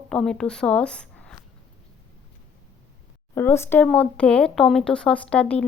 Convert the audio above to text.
Tomato sauce. রোস্টের মধ্যে tomato সসটা দিলে।